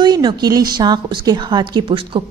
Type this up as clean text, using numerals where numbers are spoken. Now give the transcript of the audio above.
हुई नुकीली शाख उसके हाथ की पुश्त को।